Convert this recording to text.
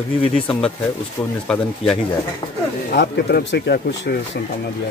भी विधि सम्मत है उसको निष्पादन किया ही जाएगा। आपके तरफ से क्या कुछ सांत्वना दिया?